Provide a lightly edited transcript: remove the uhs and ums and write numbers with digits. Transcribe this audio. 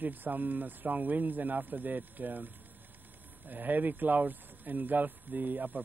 Some strong winds, and after that heavy clouds engulfed the upper